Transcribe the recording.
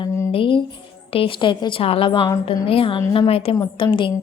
అండి. టేస్ట్ అయితే చాలా బాగుంటుంది. అన్నం అయితే మొత్తం దీంతో.